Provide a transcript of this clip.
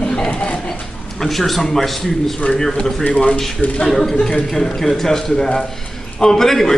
I'm sure some of my students who are here for the free lunch can attest to that. But anyway,